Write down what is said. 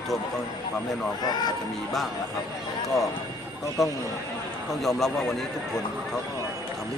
โทษมันก็ความแน่นอนก็อาจจะมีบ้างนะครับ ก็ ต้องยอมรับว่าวันนี้ทุกคนเขาก็ทำได้